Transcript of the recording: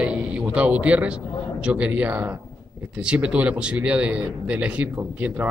Y Gustavo Gutiérrez. Yo quería, siempre tuve la posibilidad de elegir con quién trabajar.